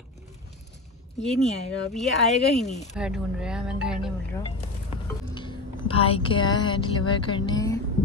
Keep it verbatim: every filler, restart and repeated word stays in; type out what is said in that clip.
ये नहीं आएगा अब, ये आएगा ही नहीं। घर ढूंढ रहे हैं, हमें घर नहीं मिल रहा। भाई गया है डिलीवर करने।